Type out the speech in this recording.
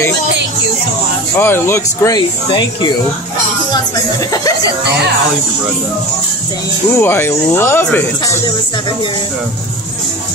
But thank you so much. Oh, it looks great. Thank you. He wants my bread. I'll eat your bread then. Ooh, I love it. Pretend it was never here. Yeah.